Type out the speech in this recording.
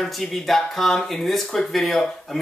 TV.com. In this quick video, I'm